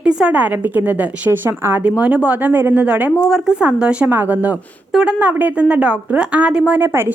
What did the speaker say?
Episode ആരംഭിക്കുന്നത്. ശേഷം ആദിമോന് ബോധം വരുന്നതോടെ മൂവർക്ക് സന്തോഷമാകുന്നു. തുടർന്ന് അവിടെ എത്തുന്ന ഡോക്ടർ ആദിമോനെ